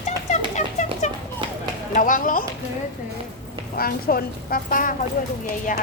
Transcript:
จับจับจับจับจับ ระวังล้ม วางชนป้าป้าเขาด้วยลูกยาย